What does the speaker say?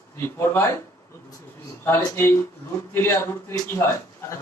3, 4 by, তাহলে এই root 3 আর root 3 কি হয়?